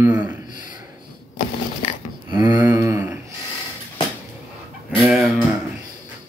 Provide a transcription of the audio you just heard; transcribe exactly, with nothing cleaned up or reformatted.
Mm. Mm.